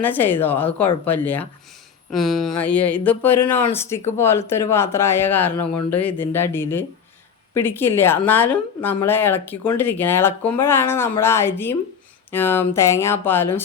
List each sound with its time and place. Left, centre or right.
0.0 s a woman's voice: centre
5.5 s speech: left
6.0 s a woman's voice: centre